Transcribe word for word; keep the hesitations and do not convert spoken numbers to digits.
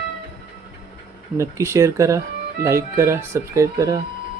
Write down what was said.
नक्की शेअर करा, लाईक करा, सबस्क्राईब करा.